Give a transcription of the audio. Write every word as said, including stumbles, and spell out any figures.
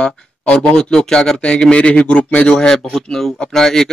और बहुत लोग क्या करते हैं कि मेरे ही ग्रुप में जो है बहुत अपना एक।